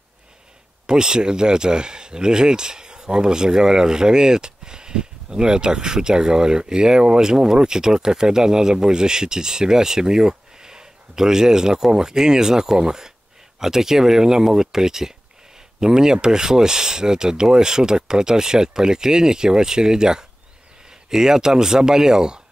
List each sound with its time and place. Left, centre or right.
0.8 s speech: centre